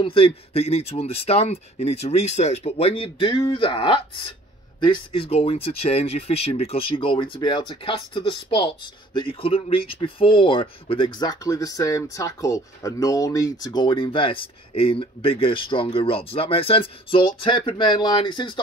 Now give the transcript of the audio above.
Something that you need to understand, you need to research, but when you do that, this is going to change your fishing because you're going to be able to cast to the spots that you couldn't reach before with exactly the same tackle and no need to go and invest in bigger, stronger rods. Does that make sense? So tapered mainline, it's in stock.